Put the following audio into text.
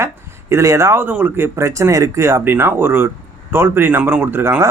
இதில் ஏதாவது உங்களுக்கு பிரச்சனை இருக்குது அப்படின்னா ஒரு டோல் ஃப்ரீ நம்பரும் கொடுத்துருக்காங்க.